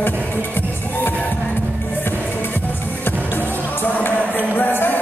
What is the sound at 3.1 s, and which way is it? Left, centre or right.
Music, left.